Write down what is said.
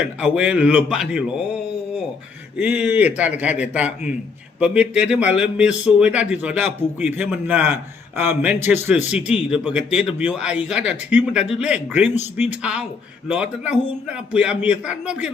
အဝဲလၢၤဘၣ်န့ၣ်လီၤ. တၢ်တခါဒီးတၢ် ပမ့ၢ်တဲတ့ၢ်မးလၢမ့ၢ်စိဝဲဒၣ်ဒ်သိးဒၣ်အပူၤကွံာ်ဖဲမနၤ Manchester City ဒီးပကတဲတမံၤအအံၤဂၤဒီးထံမတၤဒ်လဲၣ် Grimsby Town နီၤ တနၢ်ဟူနၢ်ပှ့ၤအမံၤအသၣ်နီတက့ၢ်လ